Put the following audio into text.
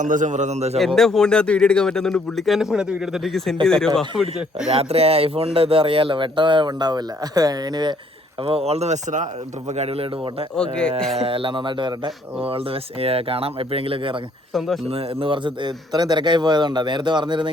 സന്തോഷം ബ്രോ, സന്തോഷം. എന്റെ ഫോണിനകത്ത് വീഡിയോ എടുക്കാൻ പറ്റുന്നതുകൊണ്ട് പുള്ളിക്കാരന്റെ ഫോണിനകത്ത് വീഡിയോ എടുത്തിട്ട് എനിക്ക് സെൻഡ് ചെയ്ത് തരുമോ? പിടിച്ച. രാത്രി ഐഫോണിന്റെ ഇത് അറിയാലോ, വെട്ടം ഉണ്ടാവില്ല. എനിവേ, അപ്പോൾ all the best. ട്രിപ്പൊക്കെ അടിപൊളിയായിട്ട് പോട്ടെ. എല്ലാം നന്നായിട്ട് വരട്ടെ. All the best. കാണാം എപ്പോഴെങ്കിലുമൊക്കെ ഇറങ്ങും. സന്തോഷം. ഇന്ന് കുറച്ച് ഇത്രയും തിരക്കായി പോയതുകൊണ്ടാ, നേരത്തെ പറഞ്ഞിരുന്നെങ്കിൽ.